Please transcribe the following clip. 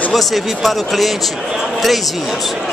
Eu vou servir para o cliente três vinhos.